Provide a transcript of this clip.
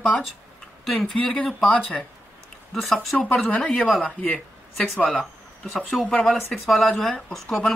5, तो इंफीरियर के जो 5 है, जो सबसे ऊपर जो है ना ये वाला, ये 6 वाला, तो सबसे ऊपर वाला 6 वाला जो है उसको अपन।